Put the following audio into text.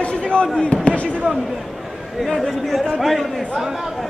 10 secondi, 10 secondi. Devi diventare adesso, eh.